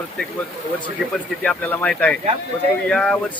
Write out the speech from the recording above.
प्रत्येक वर्षीची परिस्थिती आपल्याला माहीत आहे, परंतु या वर्षी.